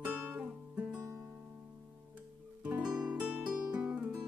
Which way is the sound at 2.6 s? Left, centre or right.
Centre.